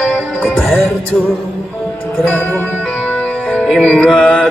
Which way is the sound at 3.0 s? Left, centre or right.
Left.